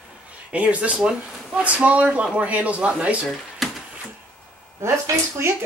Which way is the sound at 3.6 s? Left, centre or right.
Centre.